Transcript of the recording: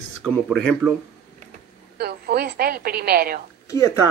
Como por ejemplo, Tú fuiste el primero. Quieta.